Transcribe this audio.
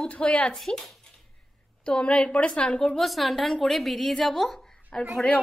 হয়ে আছি। তো আমরা এরপরে স্নান করব, স্নান টান করে বেরিয়ে যাব। আর ঘরের।